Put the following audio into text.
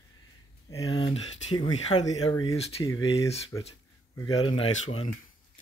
And we hardly ever use TVs, but we've got a nice one.